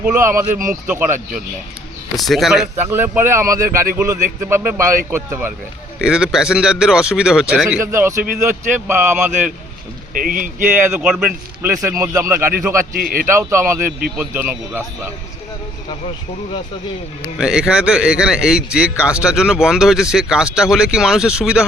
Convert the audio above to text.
গুলো আমাদের মুক্ত করার জন্য। তো সেখানে ওখানে থাকলে পরে আমাদের গাড়িগুলো দেখতে পাবে বা এই করতে পারবে। এতে তো প্যাসেঞ্জারদের অসুবিধা হচ্ছে নাকি? প্যাসেঞ্জারদের অসুবিধা হচ্ছে, বা আমাদের এই যে গভর্নমেন্ট প্লেসের মধ্যে আমরা গাড়ি ঢোকাচ্ছি, এটাও তো আমাদের বিপজ্জনক রাস্তা। তারপর সরু রাস্তা দিয়ে। মানে এখানে এই যে কাজটার জন্য বন্ধ হয়েছে, সে কাজটা হলে কি মানুষের সুবিধা?